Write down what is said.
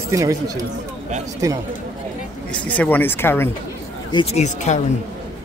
It's dinner, isn't she? It's dinner. It's everyone, it's Karen. It is Karen.